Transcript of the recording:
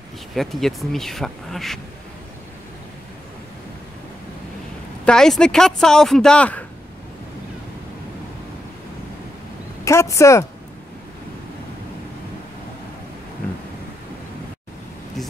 Ich werde die jetzt nämlich verarschen. Da ist eine Katze auf dem Dach! Katze! Die